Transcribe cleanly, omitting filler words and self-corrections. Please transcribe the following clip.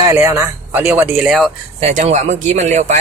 ได้แล้วนะเขาเรียกว่าดีแล้ว แต่จังหวะเมื่อกี้มันเร็วไป